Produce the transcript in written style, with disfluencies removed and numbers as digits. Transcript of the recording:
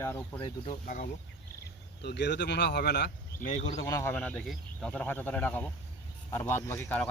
আর উপরে এই দুটো লাগাবো। তো গেরুতে মনে হয় হবে না, মেয়ে গরুতে মনে হয় হবে না, দেখি যতটা হয় ততটা লাগাবো, আর বাদ বাকি কারো।